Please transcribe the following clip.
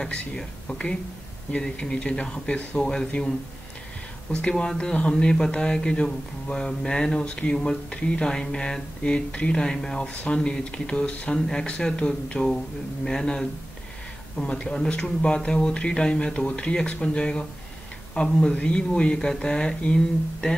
X year. Okay, ये देखिए नीचे जहाँ पे सो एज्यूम। उसके बाद हमने पता है कि जो मैन है उसकी उम्र 3 टाइम है, एज 3 टाइम है of sun as की, तो सन एक्स है तो जो मैन है मतलब अंडरस्टूड बात है वो 3 टाइम है तो वो 3x बन जाएगा। अब मज़ीद वो ये कहता है इन 10।